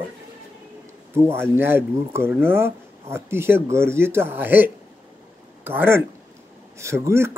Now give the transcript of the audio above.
तो अन्याय दूर करणं अतिशय गरजेचं आहे, कारण सगळी.